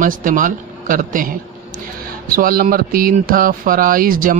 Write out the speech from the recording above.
इस्तेमाल करते हैं। सवाल नंबर 3 था, फ़राइज़ जमा।